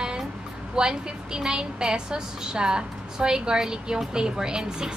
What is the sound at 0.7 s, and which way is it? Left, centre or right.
A woman's voice, centre.